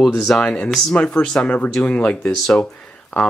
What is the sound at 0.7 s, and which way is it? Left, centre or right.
Speech, centre.